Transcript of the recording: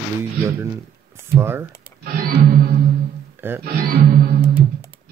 Lee Jordan Far.